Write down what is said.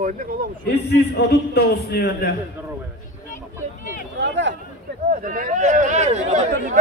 339 нүөмэрдээх.